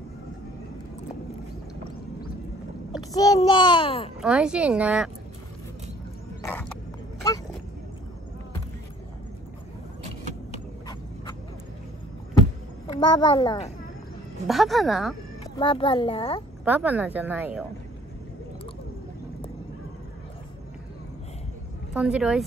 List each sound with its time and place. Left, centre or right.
3.1 s a child's voice: centre
4.2 s speech: centre
6.4 s horse: centre
13.0 s a child's voice: centre
14.5 s speech: centre
15.5 s a child's voice: centre
16.6 s a woman's voice: centre
21.9 s speech: centre